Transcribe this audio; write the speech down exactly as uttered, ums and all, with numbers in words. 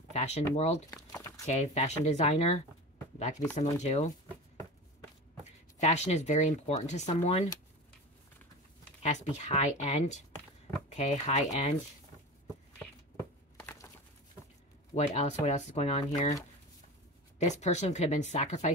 Fashion world. Okay, fashion designer. That could be someone too. Fashion is very important to someone. Has to be high end. Okay, high end. What else? What else is going on here? This person could have been sacrificed.